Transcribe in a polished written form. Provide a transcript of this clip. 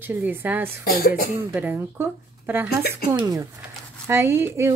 Utilizar as folhas em branco para rascunho. Aí eu